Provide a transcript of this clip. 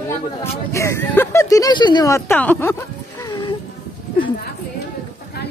తినేసింది మొత్తం.